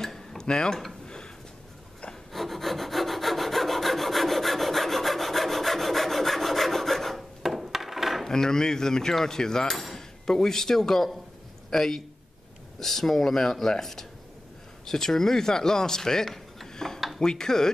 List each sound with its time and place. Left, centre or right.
0.0 s tick-tock: centre
0.5 s cutlery: centre
1.0 s a sound: centre
2.3 s rub: centre
7.6 s a sound: centre
8.2 s cutlery: centre
9.9 s speech: centre
11.7 s cutlery: centre
16.6 s dishes: centre
17.2 s cutlery: centre